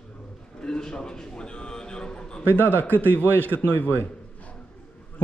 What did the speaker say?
37. Păi da, dar cât e voie și cât nu-i voie?